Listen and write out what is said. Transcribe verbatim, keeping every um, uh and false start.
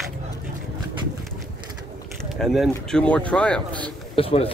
And then two more Triumphs. This one is